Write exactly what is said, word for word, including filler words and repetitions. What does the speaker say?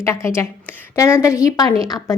टाकायचे आहे. त्यानंतर ही पाने आपण.